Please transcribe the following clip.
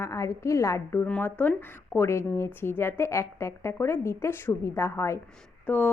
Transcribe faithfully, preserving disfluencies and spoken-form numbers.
আর কি লাড্ডুর মতন করে নিয়েছি, যাতে একটা একটা করে দিতে সুবিধা হয়। তো।